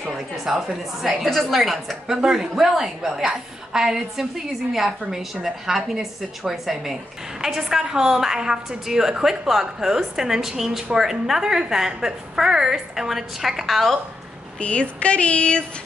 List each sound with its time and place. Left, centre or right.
0.0 s a woman's voice: centre
1.3 s a woman's voice: centre
14.6 s speech: left